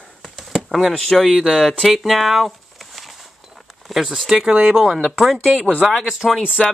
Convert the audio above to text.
I'm going to show you the tape now. There's the sticker label, and the print date was August 27,